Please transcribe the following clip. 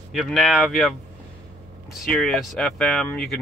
You have nav, you have Sirius FM, you can